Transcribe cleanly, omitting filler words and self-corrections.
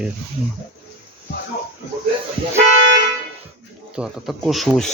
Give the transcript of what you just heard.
Так, а також ось.